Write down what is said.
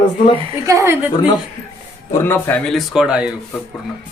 तुला? ते काय म्हणतात? पूर्ण पूर्ण फॅमिली स्क्वॉड आहे पूर्ण.